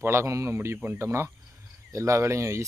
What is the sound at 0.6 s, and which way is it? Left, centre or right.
Speech, right.